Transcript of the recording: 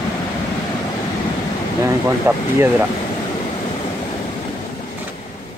Vean cuánta piedra.